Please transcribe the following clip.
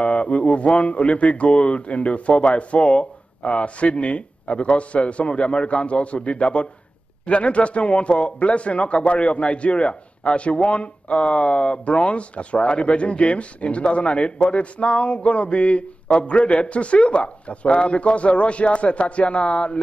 We've won Olympic gold in the 4x4 Sydney because some of the Americans also did that. But it's an interesting one for Blessing Okagbare of Nigeria. She won bronze at the Beijing Games in 2008, but it's now going to be upgraded to silver. That's right. Because Russia's Tatiana